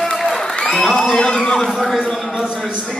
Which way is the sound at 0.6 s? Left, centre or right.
Centre.